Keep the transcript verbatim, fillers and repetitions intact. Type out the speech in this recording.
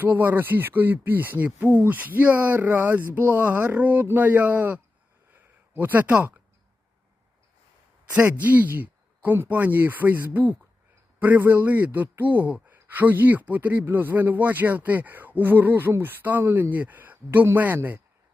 Слова російської пісні «Пусть ярость благородная». Оце так. Це дії компанії Facebook привели до того, що їх потрібно звинувачувати у ворожому ставленні до мене.